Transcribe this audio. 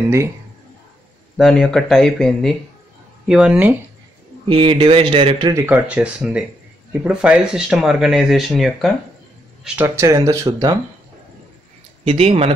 ఏంది, దాని యొక్క టైప్ ఏంది, ఇవన్నీ ఈ device directory record చేస్తుంది. ఇప్పుడు file system organisation యొక్క స్ట్రక్చర్ ఏందో చూద్దాం. ఇది మన